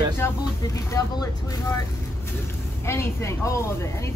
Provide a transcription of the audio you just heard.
Double? Did you double it, sweetheart? Anything, all of it. Anything.